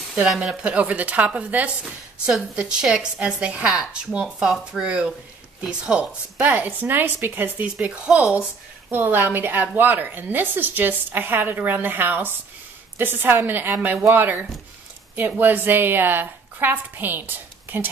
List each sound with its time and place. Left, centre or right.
0.1 s a woman's voice: centre
8.9 s a woman's voice: right